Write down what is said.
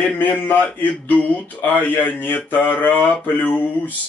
Времена идут, а я не тороплюсь.